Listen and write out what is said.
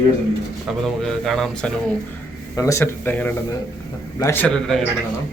അപ്പോൾ നമുക്ക് കാണാം സനു വെള്ള ഷർട്ട് ഇട്ട് എങ്ങനെയുണ്ടെന്ന്, ബ്ലാക്ക് ഷർട്ട് ഇട്ടിട്ട് എങ്ങനെയുണ്ടെന്ന് കാണാം.